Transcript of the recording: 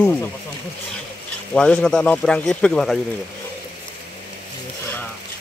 Wah, wis ngentekno pirang kubik, Mbah, kayu ini. Wis ora.